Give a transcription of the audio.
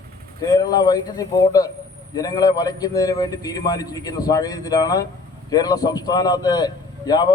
കേരള വൈദ്യുതി ബോർഡ് ജനങ്ങളെ വലയ്ക്കുന്നതിന് വേണ്ടി തീരുമാനിച്ചിരിക്കുന്ന സാഹചര്യത്തിലാണ് കേരള സംസ്ഥാനത്തെ.